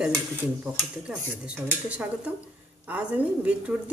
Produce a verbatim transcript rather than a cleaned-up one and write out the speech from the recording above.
কাজল cooking পক্ষ থেকে আপনাদের সবাইকে স্বাগতম। আজ আমি বিটরুট।